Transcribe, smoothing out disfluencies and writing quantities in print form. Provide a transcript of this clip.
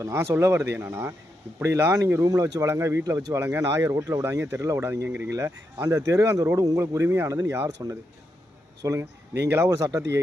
நான் சொல்ல வர்றது என்னென்னா, இப்படிலாம் நீங்கள் ரூமில் வச்சு வளங்க, வீட்டில் வச்சு வளங்க, நாயை ரோட்டில் விடாதீங்க, தெருவில் விடாதீங்கிறீங்களே, அந்த தெரு அந்த ரோடு உங்களுக்கு உரிமையானதுன்னு யார் சொன்னது சொல்லுங்கள்? நீங்களாக ஒரு சட்டத்தை.